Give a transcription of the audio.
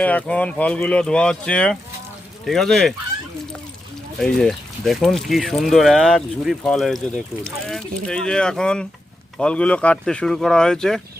এখন ফলগুলো ধোয়া হচ্ছে, ঠিক আছে। এই যে দেখুন কি সুন্দর এক ঝুড়ি ফল হয়েছে, দেখুন। এই যে এখন ফলগুলো কাটতে শুরু করা হয়েছে।